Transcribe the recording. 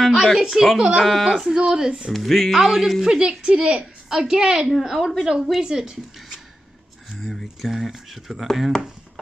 I literally thought that was the boss's orders. V. I would have predicted it again. I would have been a wizard. There we go. I should put that in.